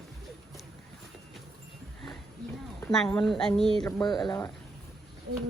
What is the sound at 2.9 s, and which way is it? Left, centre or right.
Speech, centre.